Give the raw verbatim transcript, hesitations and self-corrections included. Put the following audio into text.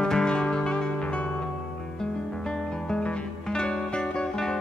(no speech)